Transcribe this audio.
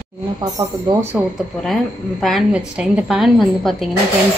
இன்னும் பாப்பாவுக்கு தோசை ஊற்ற போகிறேன். பேன் வச்சுட்டேன். இந்த பேன் வந்து பார்த்திங்கன்னா 20.